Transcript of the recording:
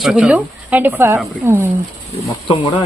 And మొత్తం కూడా.